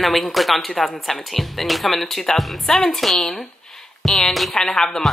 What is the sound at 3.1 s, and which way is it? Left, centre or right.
Speech, left.